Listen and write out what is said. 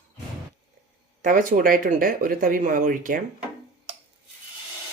തവ ചൂടായിട്ടുണ്ട്. ഒരു തവി മാവ് ഒഴിക്കാം.